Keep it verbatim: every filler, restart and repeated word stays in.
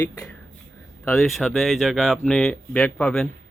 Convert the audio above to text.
তাদের সাথে এই জায়গায় আপনি ব্যাগ পাবেন।